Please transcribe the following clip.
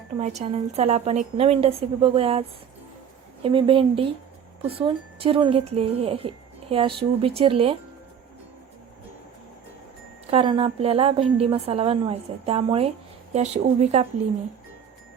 To my channel. चला आपण एक नवीन रेसिपी बघूया आज. हे मी भेंडी पुसून चिरून घेतले. हे हे हे अशी उभी चिरले, कारण आपल्याला भेंडी मसाला बनवायचा आहे, त्यामुळे ही अशी उभी कापली मी.